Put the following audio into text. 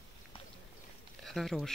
Хорош.